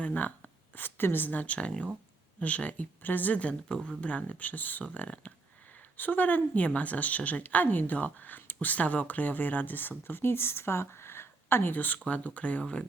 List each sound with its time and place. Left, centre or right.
0.0 s speech: left
1.5 s speech: left